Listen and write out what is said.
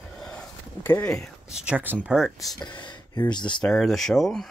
Okay, let's check some parts. Here's the star of the show.